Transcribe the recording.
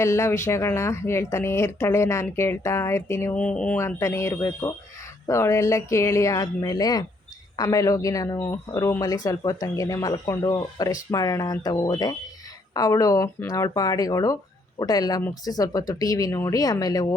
ಎಲ್ಲ ವಿಷಯಗಳನ್ನ ಹೇಳ್ತಾನೇ ಇರ್ತಾಳೆ, ನಾನು ಕೇಳ್ತಾ ಇರ್ತೀನಿ, ಹ್ಞೂ ಹ್ಞೂ ಅಂತಲೇ ಇರಬೇಕು. ಸೊ ಅವಳೆಲ್ಲ ಕೇಳಿ ಆದಮೇಲೆ ಆಮೇಲೆ ಹೋಗಿ ನಾನು ರೂಮಲ್ಲಿ ಸ್ವಲ್ಪ ಹೊತ್ತು ಹಂಗೇನೆ ಮಲ್ಕೊಂಡು ರೆಸ್ಟ್ ಮಾಡೋಣ ಅಂತ ಹೋದೆ. ಅವಳು ಅವಳ ಪಾಡಿಗವಳು ಊಟ ಎಲ್ಲ ಮುಗಿಸಿ ಸ್ವಲ್ಪ ಹೊತ್ತು TV ನೋಡಿ ಆಮೇಲೆ.